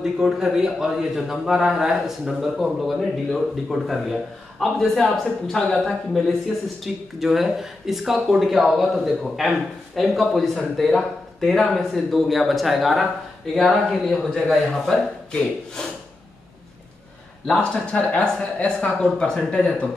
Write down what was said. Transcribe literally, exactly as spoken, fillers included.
Decode कर लिया और ये जो नंबर आ रहा है इस नंबर को हम लोगों ने डिकोड कर लिया। अब जैसे आपसे पूछा गया था कि मेलेसियस स्ट्रिंग जो है इसका कोड क्या होगा, तो देखो एम, एम का पोजीशन तेरह, तेरह में से दो गया बचा ग्यारह, ग्यारह के लिए हो जाएगा यहाँ पर के। लास्ट अक्षर एस है, एस का कोड परसेंटेज है तो।